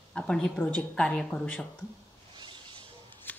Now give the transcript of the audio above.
आपण हे प्रोजेक्ट कार्य करू शकतो.